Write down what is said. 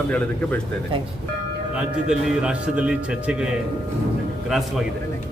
ಅಂತ ಹೇಳೋದಕ್ಕೆ ಬಯಸ್ತೇನೆ. ರಾಜ್ಯದಲ್ಲಿ, ರಾಷ್ಟ್ರದಲ್ಲಿ ಚರ್ಚೆಗೆ ಗ್ರಾಸವಾಗಿದೆ.